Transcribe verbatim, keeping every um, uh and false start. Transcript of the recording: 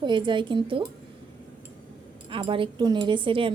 হয়ে যায় কিন্তু। আবার একটু নেড়ে চেড়ে।